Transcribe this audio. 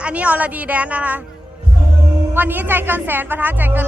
อันนี้อรดีแดนนะคะ วันนี้ใจเกินแสนประทะใจเกิน